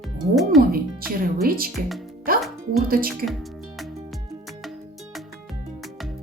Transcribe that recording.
Гумові черевички та курточки.